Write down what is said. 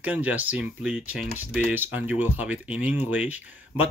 You can just simply change this and you will have it in English, but